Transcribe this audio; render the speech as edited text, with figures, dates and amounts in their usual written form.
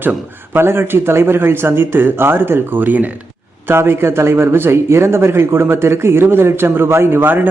மற்றும் பல கட்சி தலைவர்கள் சந்தித்து ஆறுதல் கூறினர். தவெக தலைவர் விஜய் இறந்தவர்கள் குடும்பத்திற்கு 20 லட்சம் ரூபாய் நிவாரண.